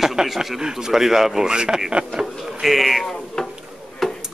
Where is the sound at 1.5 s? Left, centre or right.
Centre.